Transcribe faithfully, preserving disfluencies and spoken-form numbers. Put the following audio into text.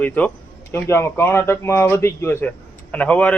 હોય તો, કેમ કે આમાં કર્ણાટકમાં વધી ગયો છે અને સવારે.